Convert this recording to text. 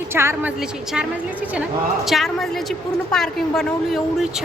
चार मजल्याची, चार मजल्याचीच आहे ना? चार मजल्याची पूर्ण पार्किंग बनवली एवढी.